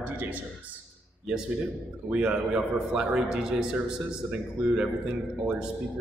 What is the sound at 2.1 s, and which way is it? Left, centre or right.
A man's voice, centre.